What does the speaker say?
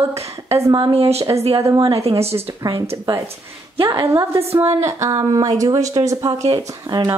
Look as mommyish as the other one. I think it's just a print, but yeah, I love this one. I do wish there's a pocket. I don't know.